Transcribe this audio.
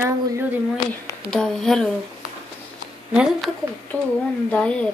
Ne mogu, ljudi moji, da verujem. Ne znam kako to on daje.